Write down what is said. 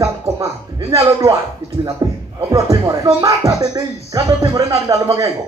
Can command, Inyalo dwaro. It will happen. Obiro timore. No matter the days. Kata otimore nade ndalo mang'eny.